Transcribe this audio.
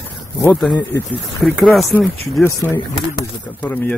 Вот они, эти прекрасные, чудесные грибы, за которыми я